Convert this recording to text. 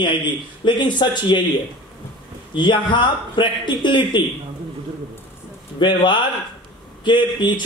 आएगी, लेकिन सच यही है। यहाँ प्रैक्टिकलिटी, व्यवहार के पीछे।